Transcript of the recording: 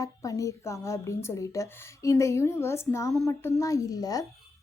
பண்ணியிருக்காங்க அப்படின்னு சொல்லிட்டு. இந்த யூனிவர்ஸ் நாம் மட்டும்தான் இல்லை.